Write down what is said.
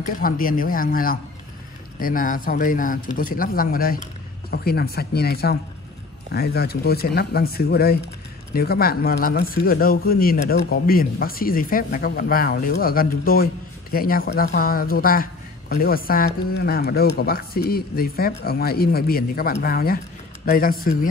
Kết hoàn tiền nếu khách hàng hài lòng. Nên là sau đây là chúng tôi sẽ lắp răng vào đây. Sau khi làm sạch như này xong, đấy, giờ chúng tôi sẽ lắp răng sứ vào đây. Nếu các bạn mà làm răng sứ ở đâu cứ nhìn ở đâu có biển bác sĩ giấy phép là các bạn vào. Nếu ở gần chúng tôi thì hãy nha khoa ra khoa Rota. Còn nếu ở xa cứ làm ở đâu có bác sĩ giấy phép ở ngoài in ngoài biển thì các bạn vào nhé. Đây răng sứ nhé.